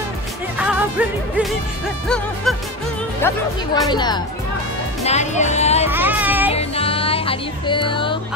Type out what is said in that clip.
And I'm pretty, pretty. Y'all supposed to be warming up. Nadia, it's your senior night. How do you feel?